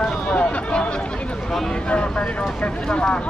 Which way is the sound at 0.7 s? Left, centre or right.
Left.